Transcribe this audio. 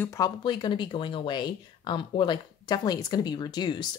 Probably going to be going away, or like definitely it's going to be reduced.